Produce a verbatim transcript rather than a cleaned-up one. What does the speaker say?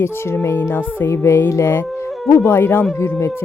Geçirmeyi nasip eyle. Bu bayram hürmetine.